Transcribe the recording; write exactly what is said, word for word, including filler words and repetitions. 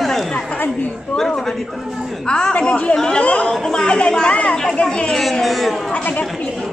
Bansa. So, andito. Pero taga dito naman yun. Taga Ah, oh, G M A. Ayan na, taga G M A. Ah, taga Philippines.